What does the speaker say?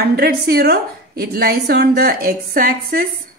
100, 0, it lies on the x-axis.